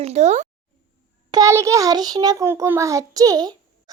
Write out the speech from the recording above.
ಕಾಲಿಗೆ ಅರಿಶಿನ ಕುಂಕುಮ ಹಚ್ಚಿ.